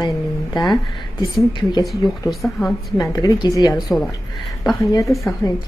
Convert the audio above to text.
Enliyində cismin kölgəsi yoxdursa, hansı məntəqədə gecə yarısı olar? Baxın, yadda saxlayın ki,